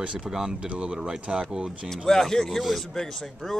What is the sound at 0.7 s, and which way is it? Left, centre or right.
Speech, right.